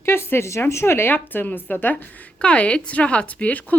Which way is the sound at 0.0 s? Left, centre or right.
Left.